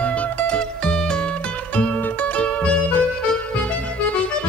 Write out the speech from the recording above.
(no speech)